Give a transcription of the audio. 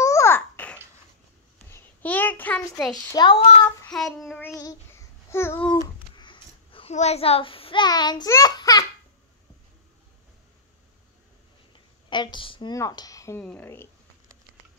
Look! Here comes the show-off Henry, who was a fence. It's not Henry.